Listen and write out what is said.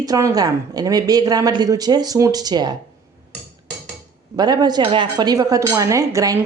3 ગ્રામ, એટલે મેં 2 ગ્રામ જ લીધું છે, સૂંઠ છે આ, બરાબર છે. હવે આ ફરી વખત હું આને ગ્રાઇન્ડ.